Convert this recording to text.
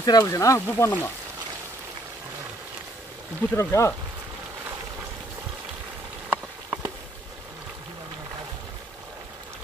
சரியா போச்சுண்ணா? உப்பு போடணுமா? உப்பு சரியா போச்சா?